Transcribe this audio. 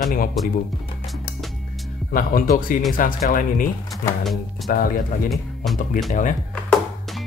50.000. Nah, untuk si Nissan Skyline ini, nah ini kita lihat lagi nih untuk detailnya.